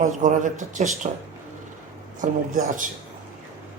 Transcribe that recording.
গড়ার একটা চেষ্টা তার মধ্যে আছে।